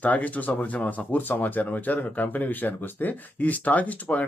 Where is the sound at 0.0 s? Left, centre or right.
Left.